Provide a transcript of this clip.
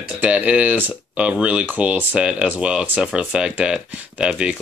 That is a really cool set as well, except for the fact that that vehicle